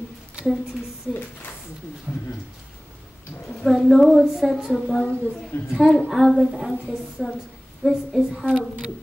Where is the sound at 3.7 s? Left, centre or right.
Centre.